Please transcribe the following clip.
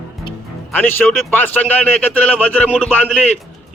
आणि शेवटी पाच संघाने एकत्र वज्रमूठ बांधली.